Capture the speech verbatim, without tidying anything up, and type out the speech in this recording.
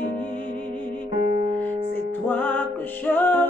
C'est toi que je